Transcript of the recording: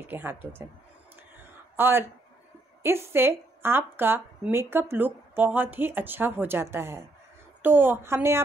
के हाथों से, और इससे आपका मेकअप लुक बहुत ही अच्छा हो जाता है। तो हमने।